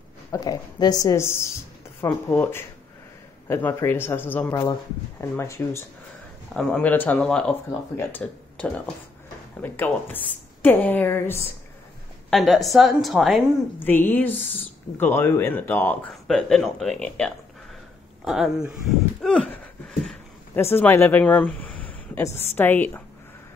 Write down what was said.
Okay, this is the front porch with my predecessor's umbrella and my shoes. I'm going to turn the light off because I forget to turn it off. I'm going to go up the stairs. And at a certain time, these glow in the dark, but they're not doing it yet. This is my living room. It's a state.